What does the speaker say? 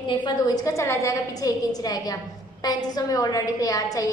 नेफा 2 inch का चला जाएगा, पीछे 1 इंच रह गया। 3500 में ऑलरेडी तैयार चाहिए।